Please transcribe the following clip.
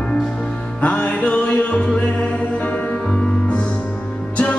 I know your plans.